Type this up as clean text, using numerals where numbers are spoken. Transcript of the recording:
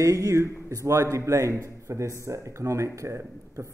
The EU is widely blamed for this economic